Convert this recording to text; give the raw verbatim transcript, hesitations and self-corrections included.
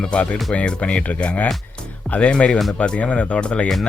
வந்து பார்த்துக்கிட்டு கொஞ்சம் இது பண்ணிக்கிட்டு இருக்காங்க. அதேமாதிரி வந்து பார்த்திங்கன்னா இந்த தோட்டத்தில் என்ன.